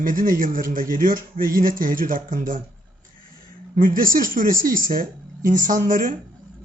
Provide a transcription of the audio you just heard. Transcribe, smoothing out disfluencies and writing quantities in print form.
Medine yıllarında geliyor ve yine teheccüd hakkında. Müddessir suresi ise insanları